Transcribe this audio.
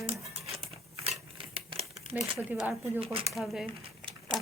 বৃহস্পতিবার পুজো করতে হবে।